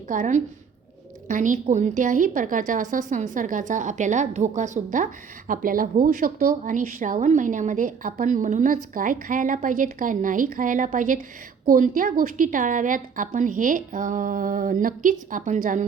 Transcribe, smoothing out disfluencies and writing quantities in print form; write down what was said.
कारण आणि कोणत्याही प्रकारचा असा संसर्गाचा आपल्याला धोकासुद्धा आपल्याला होऊ शकतो. आणि श्रावण महिन्यामध्ये आपण म्हणूनच काय खायला पाहिजेत, काय नाही खायला पाहिजेत, कोणत्या गोष्टी टाळाव्यात, आपण हे नक्कीच आपण जाणून.